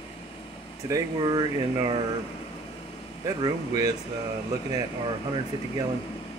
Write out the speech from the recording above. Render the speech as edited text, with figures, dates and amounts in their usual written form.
Today we're in our bedroom with looking at our 150 gallon